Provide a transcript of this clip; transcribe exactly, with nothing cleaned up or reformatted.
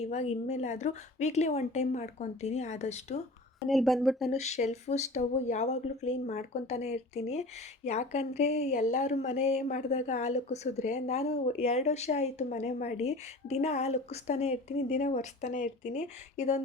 ಇವಾಗ ಇನ್ಮೇಲಾದರೂ weekly one time ಮಾಡ್ಕೊತೀನಿ ಆದಷ್ಟು. ಮನೇಲಿ ಬಂದ್ಬಿಟ್ಟು ನಾನು ಶೆಲ್ಫು, ಸ್ಟವ್ವು ಯಾವಾಗಲೂ ಕ್ಲೀನ್ ಮಾಡ್ಕೊತಾನೆ ಇರ್ತೀನಿ. ಯಾಕಂದರೆ ಎಲ್ಲರೂ ಮನೆ ಮಾಡಿದಾಗ ಹಾಲು ಉಕ್ಕಿಸಿದ್ರೆ, ನಾನು ಎರಡು ವರ್ಷ ಆಯಿತು ಮನೆ ಮಾಡಿ, ದಿನ ಹಾಲು ಉಕ್ಕಿಸ್ತಾನೆ ಇರ್ತೀನಿ, ದಿನ ಒರೆಸ್ತಾನೆ ಇರ್ತೀನಿ. ಇದೊಂದು.